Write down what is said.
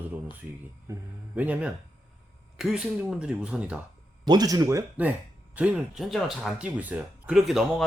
들어오는 수익이. 왜냐면 교육생분들이 우선이다. 먼저 주는 거예요? 네. 저희는 현장을 잘 안 뛰고 있어요. 그렇게 넘어가.